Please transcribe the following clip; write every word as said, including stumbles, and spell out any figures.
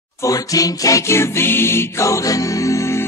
fourteen K Q V Golden.